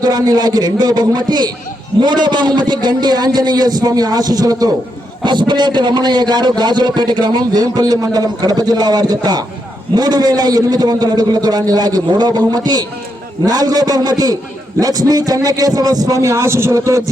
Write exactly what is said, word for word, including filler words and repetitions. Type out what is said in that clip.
దూరాన్ని లాగి రెండో బహుమతి. మూడో బహుమతి గండి ఆంజనేయ స్వామి ఆశీస్సులతో పసుపులేటి రమణయ్య గారు, గాజులపేట గ్రామం, వేంపల్లి మండలం, కడప జిల్లా వారి జత మూడు వేల ఎనిమిది వందల అడుగుల దూరాన్ని లాగి మూడో బహుమతి. నాలుగో బహుమతి లక్ష్మీ చెన్నకేశవ స్వామి ఆశీస్సులతో.